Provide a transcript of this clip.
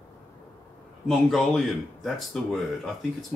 Mongolian, that's the word. I think it's